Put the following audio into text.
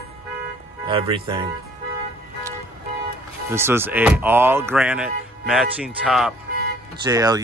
Everything. This was a all granite matching top JL.